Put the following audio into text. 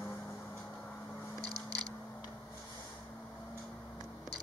(no speech)